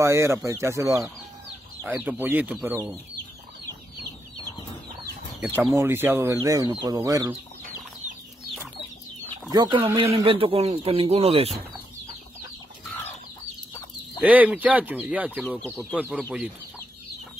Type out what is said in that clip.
Era para echárselo a estos pollitos, pero estamos lisiados del dedo y no puedo verlo. Yo con lo mío no invento con ninguno de esos. ¡Ey, muchacho! Ya, che, lo cocotó el pobre pollito.